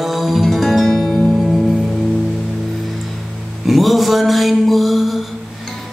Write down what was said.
Mưa vẫn hay mưa.